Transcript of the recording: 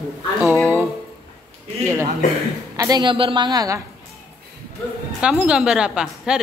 Oh, iyalah. Ada yang gambar manga kah? Kamu gambar apa? Garis.